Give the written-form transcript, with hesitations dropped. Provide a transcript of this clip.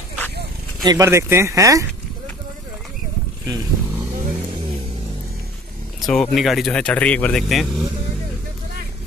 एक बार देखते हैं। सो अपनी गाड़ी जो है चढ़ रही है, एक बार देखते हैं।